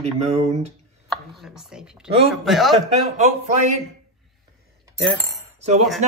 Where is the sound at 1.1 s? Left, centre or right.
Centre.